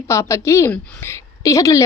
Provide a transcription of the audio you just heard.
పాపకి టీషర్ట్లు.